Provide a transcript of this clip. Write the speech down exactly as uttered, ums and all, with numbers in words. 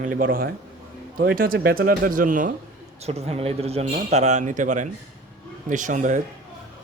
বড় হয়। তো এটা হচ্ছে ব্যাচেলারদের জন্য, ছোট ফ্যামিলিদের জন্য, তারা নিতে পারেন নিঃসন্দেহে।